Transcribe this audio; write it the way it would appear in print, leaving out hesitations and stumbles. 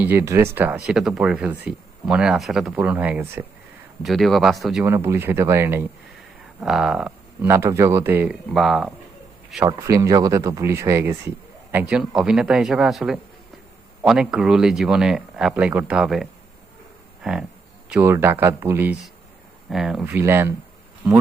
যে ড্রেসটা সেটা তো পরে ফেলছি, মনের আশাটা তো পূরণ হয়ে গেছে। যদিও বা বাস্তব জীবনে পুলিশ হইতে পারি নাই, নাটক জগতে বা শর্ট ফিল্ম জগতে তো পুলিশ হয়ে গেছি। একজন অভিনেতা হিসেবে আসলে অনেক রোলে জীবনে অ্যাপ্লাই করতে হবে। হ্যাঁ, চোর, ডাকাত, পুলিশ, ভিলেন।